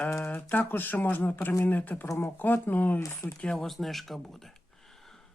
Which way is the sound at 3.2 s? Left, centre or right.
Left.